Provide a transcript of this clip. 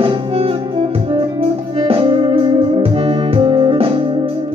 (no speech)